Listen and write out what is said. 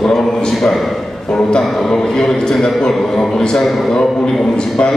Procurador Municipal. Por lo tanto, los regidores que estén de acuerdo en autorizar al Procurador Público Municipal.